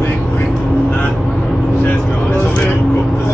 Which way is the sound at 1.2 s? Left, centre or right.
Centre.